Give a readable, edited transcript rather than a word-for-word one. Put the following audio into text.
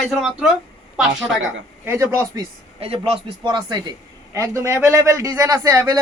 Price হলো মাত্র 500 টাকা। এই যে ব্লাউজ পিস, এই যে ব্লাউজ পিস পরার সাইডে একদম অ্যাভেলেবেল ডিজাইন আছে।